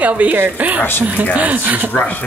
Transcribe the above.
Over here. She's rushing me, guys. She's rushing.